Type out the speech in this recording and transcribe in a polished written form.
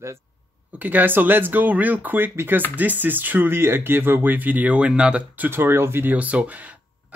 Okay guys, so let's go real quick because this is truly a giveaway video and not a tutorial video. So